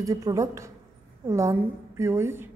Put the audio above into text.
The product LAN PoE.